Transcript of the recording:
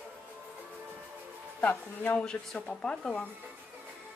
Так, у меня уже все попадало.